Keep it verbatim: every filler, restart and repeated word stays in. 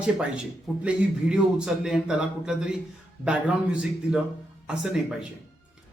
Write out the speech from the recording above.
पाहिजे. कुठलेही व्हिडिओ उचलले आणि त्याला कुठल्या तरी बॅकग्राऊंड म्युझिक दिलं असं नाही पाहिजे.